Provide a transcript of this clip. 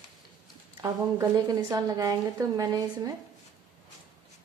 अब हम गले के निशान लगाएंगे। तो मैंने इसमें